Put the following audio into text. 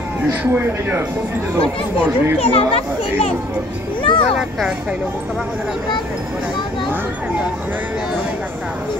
Du chou aérien, profitez-en pour manger, boire et autres. Tú vas a la casa y lo buscas bajo de la mesa y por ahí. Yo voy a ver la cama.